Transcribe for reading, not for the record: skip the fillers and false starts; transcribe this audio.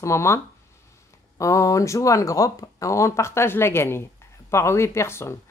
Moment. On joue en groupe, on partage la gagne par 8 personnes.